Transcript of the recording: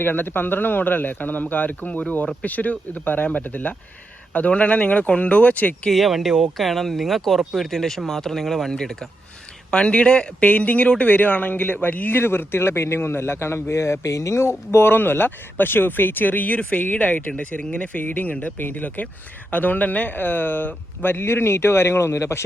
2012 മോഡലല്ലേ, കാരണം നമുക്ക് ആർക്കും ഒരു ഉറപ്പിച്ചൊരു ഇത് പറയാൻ പറ്റത്തില്ല. അതുകൊണ്ട് തന്നെ നിങ്ങൾ കൊണ്ടുപോവുക, ചെക്ക് ചെയ്യുക, വണ്ടി ഓക്കെ ആണെന്ന് നിങ്ങൾക്ക് ഉറപ്പ് വരുത്തിയതിന് ശേഷം മാത്രം നിങ്ങൾ വണ്ടി എടുക്കുക. വണ്ടിയുടെ പെയിൻറ്റിങ്ങിലോട്ട് വരികയാണെങ്കിൽ വലിയൊരു വൃത്തിയുള്ള പെയിൻറ്റിംഗ് ഒന്നുമല്ല, കാരണം പെയിൻറ്റിങ് ബോറൊന്നുമല്ല, പക്ഷേ ചെറിയൊരു ഫെയ്ഡായിട്ടുണ്ട്, ചെറിയ ഫെയ്ഡിങ് ഉണ്ട് പെയിൻറ്റിലൊക്കെ. അതുകൊണ്ട് തന്നെ വലിയൊരു നീറ്റോ കാര്യങ്ങളൊന്നുമില്ല. പക്ഷേ.